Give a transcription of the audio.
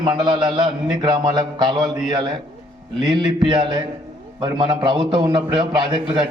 మండలాలలో అన్ని గ్రామాలకు కాలువలు తీయాలి, నీళ్ళు ఇప్పియాలి. మరి మనం ప్రభుత్వం ఉన్నప్పుడేమో ప్రాజెక్టులు.